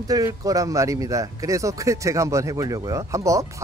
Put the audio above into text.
힘들 거란 말입니다. 그래서 제가 한번 해보려고요. 한번.